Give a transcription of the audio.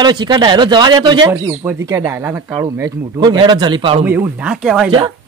શિકાર ડાયલો જવા દેતો છે. ઉપરથી કે ડાયલા કાળું મેચ મોઢું. હેડો જલી પાડું. એવું ના કહેવાય.